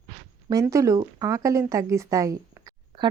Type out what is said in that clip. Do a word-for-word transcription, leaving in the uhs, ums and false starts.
మెంతులు ఆకలిని తగ్గిస్తాయి.